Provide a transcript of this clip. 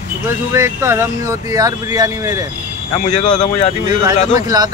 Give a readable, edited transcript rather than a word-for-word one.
सुबह सुबह एक तो हजम नहीं होती यार बिरयानी मेरे। यार मुझे तो हजम हो जाती, मुझे तो खिला दो। मैं खिलाता।